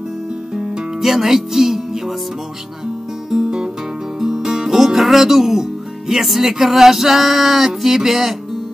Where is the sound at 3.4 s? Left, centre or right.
Right.